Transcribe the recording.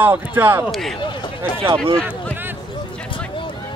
Good job. Nice job, Luke.